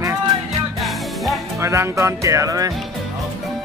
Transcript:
มาดังตอนแก่แล้วไหม